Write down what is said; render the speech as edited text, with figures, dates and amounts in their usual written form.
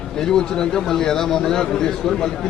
తెలివి వచ్చినాక మళ్ళీ యథామామూలుగా గుడి చేసుకొని మళ్ళీ.